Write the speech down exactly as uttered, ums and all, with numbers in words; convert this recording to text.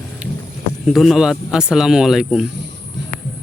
ধন্যবাদ, আসসালামু আলাইকুম।